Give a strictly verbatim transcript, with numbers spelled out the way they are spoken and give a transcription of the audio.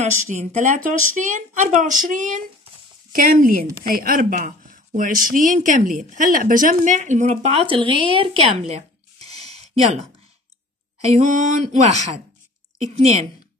وعشرين، ثلاثة وعشرين، أربعة وعشرين كاملين. هي أربعة وعشرين كاملين. هلأ بجمع المربعات الغير كاملة. يلا هي هون واحد، اثنين.